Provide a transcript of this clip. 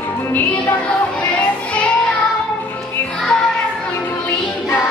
Unidas oferecerão histórias muito lindas.